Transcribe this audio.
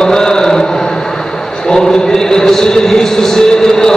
Man. Want to make a decision, he used to say,